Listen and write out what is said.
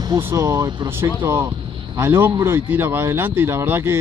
Puso el proyecto al hombro y tira para adelante, y la verdad que